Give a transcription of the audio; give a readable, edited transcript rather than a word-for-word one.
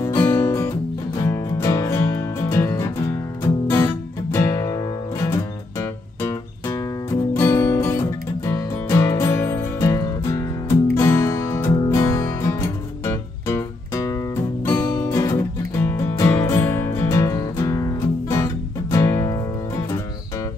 (no speech)